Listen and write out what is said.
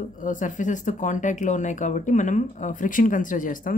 సర్ఫేసెస్తో కాంటాక్ట్లో ఉన్నాయి కాబట్టి మనం ఫ్రిక్షన్ కన్సిడర్ చేస్తాం.